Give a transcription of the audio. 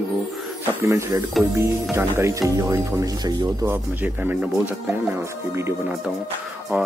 हो, supplement related कोई भी जानकारी चाहिए हो, इन्फॉर्मेशन चाहिए हो, तो आप मुझे कमेंट में बोल सकते हैं, मैं उसकी वीडियो बनाता हूँ। और।